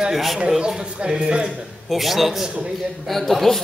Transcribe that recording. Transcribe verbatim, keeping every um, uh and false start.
Dus op Hofstad. Op Hof.